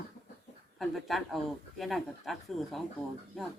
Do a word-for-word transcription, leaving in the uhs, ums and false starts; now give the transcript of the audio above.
คันไปตัดเอาแค่นั้นก็ตัดซื้อสองตัวแนว